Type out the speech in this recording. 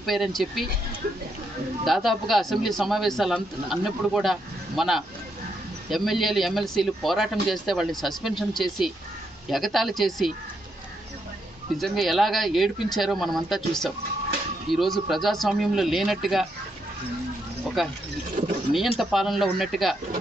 పేరని చెప్పి దాదాపుగా అసెంబ్లీ సమావేశాలు అన్నప్పుడు కూడా మన ఎమ్మెల్యేలు, ఎమ్మెల్సీలు పోరాటం చేస్తే వాళ్ళని సస్పెన్షన్ చేసి ఎగతాళి చేసి నిజంగా ఎలాగా ఏడిపించారో మనమంతా చూసాం. ఈరోజు ప్రజాస్వామ్యంలో లేనట్టుగా ఒక నియంత పాలనలో ఉన్నట్టుగా.